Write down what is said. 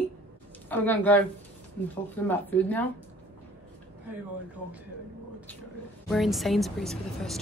I'm gonna go and talk to them about food now. I don't want to talk to them anymore, to be honest. We're in Sainsbury's for the first